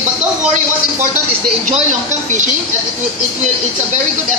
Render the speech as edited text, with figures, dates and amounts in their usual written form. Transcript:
But don't worry, what's important is they enjoy longkang fishing, and it's a very good.